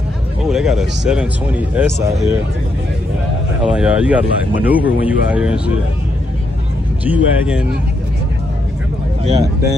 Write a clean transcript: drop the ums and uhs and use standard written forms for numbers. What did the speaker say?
Oh, they got a 720S out here. Hold on, y'all. You gotta like maneuver when you out here and shit. G-Wagon. God damn.